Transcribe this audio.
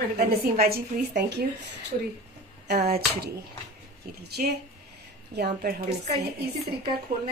नसीम बाजी, please, thank you. छुरी। छुरी ये लीजिए। यहाँ पर हम इसका ये इजी तरीका है खोलने।